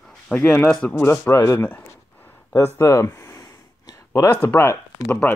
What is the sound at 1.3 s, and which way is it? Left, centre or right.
Speech, left.